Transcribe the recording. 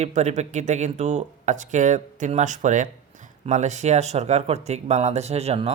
পরিপ্রেক্ষিতে কিন্তু আজকে 3 মাস পরে মালয়েশিয়ার সরকার কর্তৃক বাংলাদেশের জন্য।